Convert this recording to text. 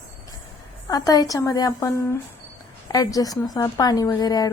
आता याच्यामध्ये आपण ॲडजस्टनुसार पाणी वगैरे ॲड.